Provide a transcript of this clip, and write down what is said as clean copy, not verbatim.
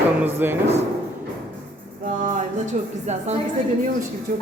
Bakalım hızlı Enes. Vay, bu da çok güzel. Sanki size dönüyormuş gibi çok.